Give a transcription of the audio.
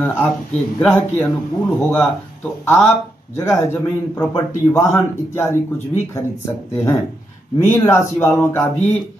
आपके ग्रह के अनुकूल होगा तो आप जगह, जमीन, प्रॉपर्टी, वाहन इत्यादि कुछ भी खरीद सकते हैं। मीन राशि वालों का भी।